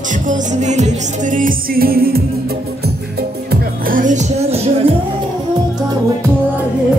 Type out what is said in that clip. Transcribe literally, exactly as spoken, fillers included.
Звілів стрисі, а вечір жене отару плає.